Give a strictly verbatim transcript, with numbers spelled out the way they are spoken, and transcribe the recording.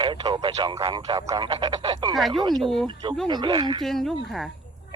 โทรไปสองครั้งสามครั้ง ค่ะยุ่งอยู่ ยุ่งยุ่งจริงยุ่งค่ะ